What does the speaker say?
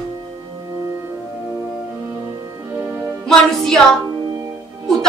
Manusia.